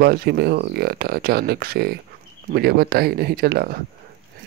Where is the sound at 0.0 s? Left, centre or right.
Right.